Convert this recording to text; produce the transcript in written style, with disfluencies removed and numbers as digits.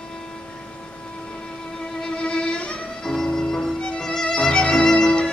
(no speech)